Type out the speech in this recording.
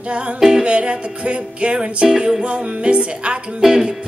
Down, leave it at the crib, guarantee you won't miss it. I can make it.